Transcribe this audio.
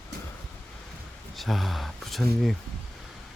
자, 부처님.